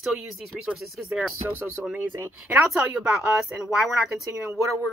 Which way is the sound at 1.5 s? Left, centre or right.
Right.